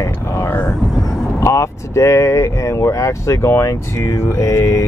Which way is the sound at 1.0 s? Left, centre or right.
Left.